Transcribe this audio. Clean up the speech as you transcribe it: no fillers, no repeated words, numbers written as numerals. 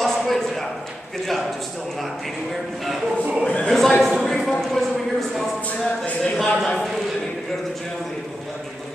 Lost weight. Yeah, good job, but you're still not anywhere. There's like three fuckboys over here responsible for that. They hide my food, they make me go to the gym, they don't let me look.